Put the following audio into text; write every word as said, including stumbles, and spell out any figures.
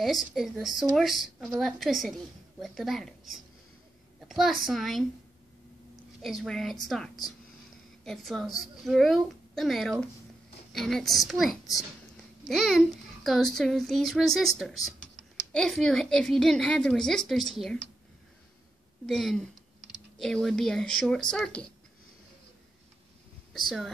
This is the source of electricity with the batteries. The plus sign is where it starts. It flows through the metal and it splits. Then goes through these resistors. If you if you didn't have the resistors here, then it would be a short circuit. So.